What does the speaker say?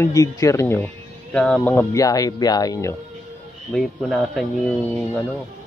Gixxer nyo sa mga biyahe-biyahe nyo, may punasan nyo yung ano.